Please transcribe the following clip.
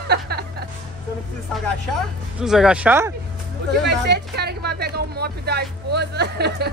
Você não precisa se agachar? Precisa agachar? O que vai ser de cara que vai pegar um mop da esposa?